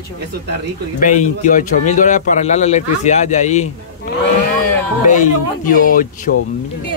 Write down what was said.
Esto está rico. 28 mil dólares para arreglar la electricidad de ahí. 28 mil.